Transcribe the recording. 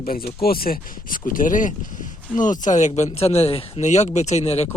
Бензокоси, скутери. Ну, це якби це не якби це й не реклама.